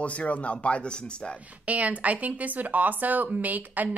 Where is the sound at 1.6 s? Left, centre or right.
Right.